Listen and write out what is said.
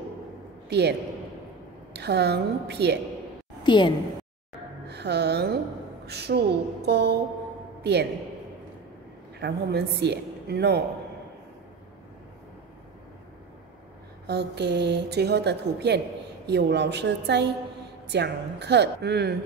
点、横撇、点、横、竖钩、点，然后我们写 no。OK，最后的图片有老师在讲课。